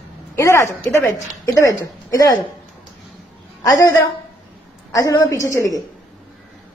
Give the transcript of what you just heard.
इधर आ जाओ, इधर बैठ, इधर बैठ जाओ, इधर आ जाओ, आ जाओ, इधर आओ, आ जाओ। मैं पीछे चली गई।